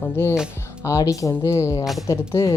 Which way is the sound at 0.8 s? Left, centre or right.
Left.